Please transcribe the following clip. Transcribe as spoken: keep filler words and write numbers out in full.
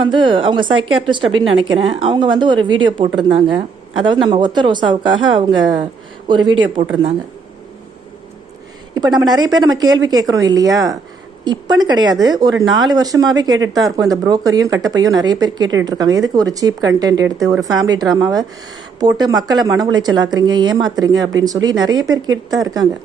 வந்து அவங்க சைக்கியாட்ரிஸ்ட் அப்படின்னு நினைக்கிறேன். அவங்க வந்து ஒரு வீடியோ போட்டிருந்தாங்க. அதாவது நம்ம ஒத்த ரோசாவுக்காக அவங்க ஒரு வீடியோ போட்டிருந்தாங்க. இப்போ நம்ம நிறைய பேர் நம்ம கேள்வி கேட்குறோம் இல்லையா? இப்போன்னு கிடையாது, ஒரு நாலு வருஷமாகவே கேட்டுட்டு தான் இருக்கோம். இந்த புரோக்கரையும் கட்டப்பையும் நிறைய பேர் கேட்டுட்டு இருக்காங்க. எதுக்கு ஒரு சீப் கண்டென்ட் எடுத்து ஒரு ஃபேமிலி ட்ராமாவை போட்டு மக்களை மன உளைச்சல் ஆக்குறீங்க, ஏமாத்துறீங்க அப்படின்னு சொல்லி நிறைய பேர் கேட்டுட்டு தான் இருக்காங்க.